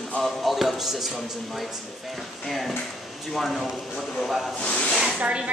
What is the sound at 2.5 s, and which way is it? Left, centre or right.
Speech, centre.